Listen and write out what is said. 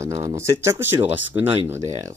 接着白が少ないので、